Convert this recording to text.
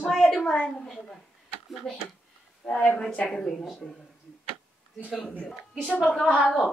Maya, dhib malaha, ma bixi, ma bixi. Walaahi kuma jaakad weynaatay. Gisho bal kabahaago.